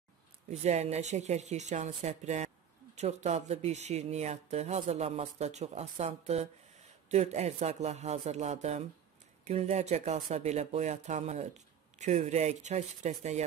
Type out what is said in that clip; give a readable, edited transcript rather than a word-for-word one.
Üzərinə şəkər kirşanı səpirəm. Çox dadlı bir şirniyyatdır. Hazırlanması da çox asandır. 4 ərzaqla hazırladım. Günlərcə qalsa belə boyatamı, kövrək, çay süfrəsinə.